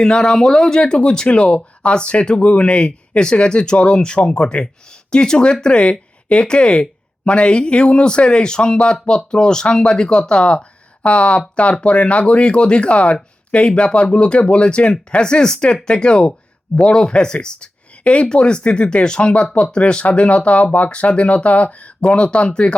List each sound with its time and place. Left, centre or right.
0.0 s speech: centre